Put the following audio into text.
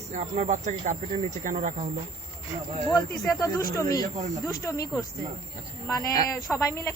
আপনার বাচ্চাকে কার্পেটের নিচে কেন রাখা হলো? বলতিছে তো দুষ্টমি দুষ্টমি করছে, মানে সবাই মিলে।